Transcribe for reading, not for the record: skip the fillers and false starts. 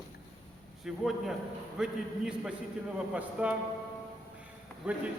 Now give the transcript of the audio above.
Сегодня, в эти дни спасительного поста, в эти